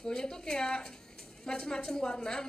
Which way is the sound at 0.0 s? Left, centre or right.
Centre.